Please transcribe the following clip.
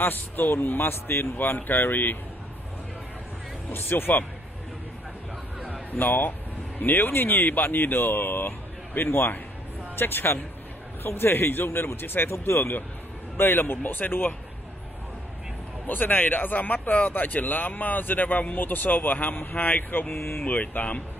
Aston Martin Valkyrie, một siêu phẩm. Nó, nếu như bạn nhìn ở bên ngoài, chắc chắn không thể hình dung đây là một chiếc xe thông thường được. Đây là một mẫu xe đua. Mẫu xe này đã ra mắt tại triển lãm Geneva Motor Show vào năm 2018.